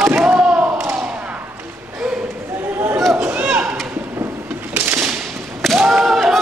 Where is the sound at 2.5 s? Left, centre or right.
Right.